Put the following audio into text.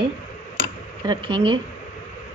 रखेंगे।